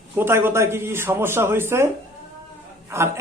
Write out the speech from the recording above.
কোথায় কোথায় কি কি সমস্যা হয়েছে। আর